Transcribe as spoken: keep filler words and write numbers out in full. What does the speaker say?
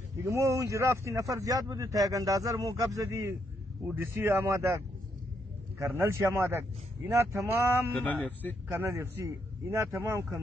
دیگه مو اونجا رفتی، نفر زیاد بود، تا یک اندازه مو گپ زدی و D C آماده، کرنل شی آماده، اینا تمام. کرنل F C. کرنل F C، اینا تمام.